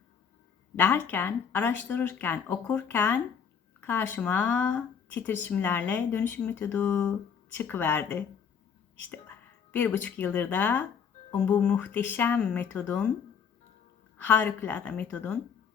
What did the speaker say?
Derken, araştırırken, okurken karşıma titreşimlerle dönüşüm metodu çıkıverdi. İşte 1,5 yıldır da bu muhteşem metodun, harikulade metodun.